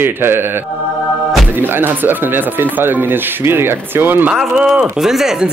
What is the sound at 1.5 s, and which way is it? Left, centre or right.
Speech, right.